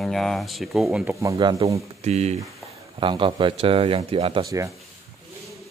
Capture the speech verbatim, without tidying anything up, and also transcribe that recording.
Siku untuk menggantung di rangka baja yang di atas ya.